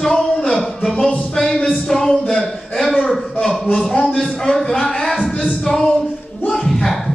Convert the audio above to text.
Stone, the most famous stone that ever was on this earth. And I asked this stone, what happened?